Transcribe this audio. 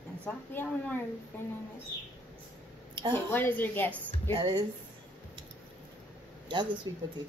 Exactly Eleanor Fernandez. Okay, what is your guess? That's a sweet potato.